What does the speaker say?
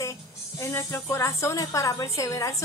En nuestros corazones para perseverar.